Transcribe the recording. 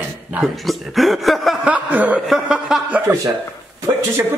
Not interested. Trisha, put